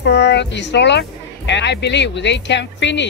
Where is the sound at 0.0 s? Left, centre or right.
Left.